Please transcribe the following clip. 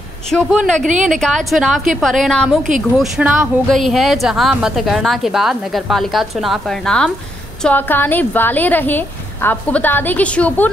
श्योपुर नगरीय निकाय चुनाव के परिणामों की घोषणा हो गई है, जहां मतगणना के बाद नगरपालिका चुनाव परिणाम चौंकाने वाले रहे। आपको बता दें कि श्योपुर